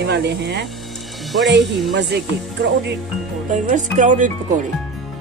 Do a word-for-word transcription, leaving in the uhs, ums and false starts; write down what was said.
वाले हैं बड़े ही मजे के क्राउडेड क्राउडेड पकौड़े।